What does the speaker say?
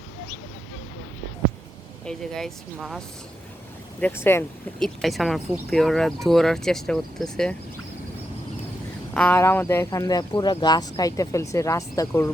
এই যে গাইস মাছ দেখছেন, গাইস আমার ফুপি ওরা ধরার চেষ্টা করতেছে। আর আমাদের এখানে পুরো গাছ খাইতে ফেলছে, রাস্তা।